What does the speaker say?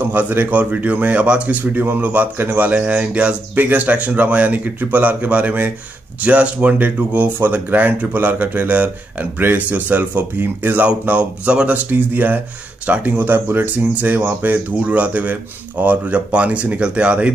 हम हाजिर एक और वीडियो में। अब आज की इस वीडियो में हम लोग बात करने वाले हैं India's biggest action drama यानी कि RRR के बारे में। Just one day to go for the grand RRR का trailer and brace yourself for Bheem is out now. जबरदस्त टीज दिया है। स्टार्टिंग होता है बुलेट सीन से, वहां पे धूल उड़ाते हुए, और जब पानी से निकलते हैं आधा ही।